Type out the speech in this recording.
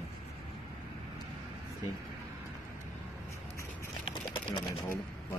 See? You want me to hold it?